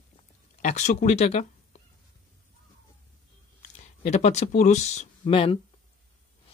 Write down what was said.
120 টাকা। এটা পাচ্ছে পুরুষ, ম্যান।